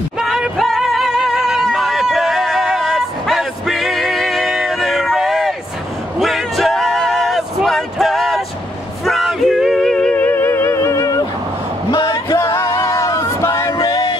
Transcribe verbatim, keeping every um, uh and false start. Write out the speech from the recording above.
My past, my past has been erased with just one touch from you. My clouds, my rain.